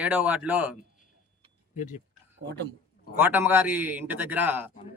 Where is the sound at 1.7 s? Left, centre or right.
Left.